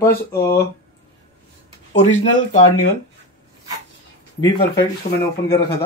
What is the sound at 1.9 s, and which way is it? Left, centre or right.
Speech, left.